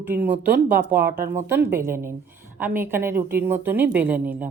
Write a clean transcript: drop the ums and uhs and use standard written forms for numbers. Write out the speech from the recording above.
রুটির মতন বা পরোটার মতন বেলে নিন। আমি এখানে রুটির মতনই বেলে নিলাম।